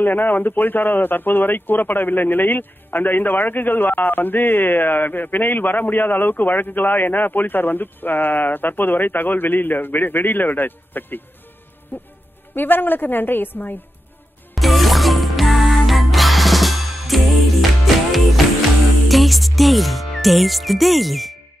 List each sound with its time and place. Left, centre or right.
0.0 s speech: left
11.9 s music: left
12.5 s speech: left
14.5 s music: centre
19.0 s music: centre